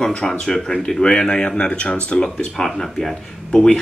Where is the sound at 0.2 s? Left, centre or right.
Centre.